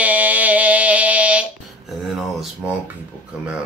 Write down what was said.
And then all the small people come out.